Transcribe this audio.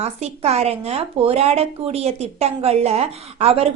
ராசிக்காரங்க போராடக்கூடிய திட்டங்கள்ல அவர்கள்.